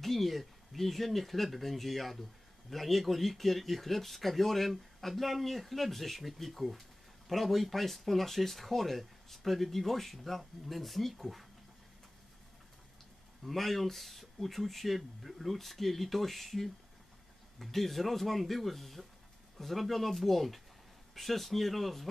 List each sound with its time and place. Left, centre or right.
0.0 s speech: centre
13.5 s speech: centre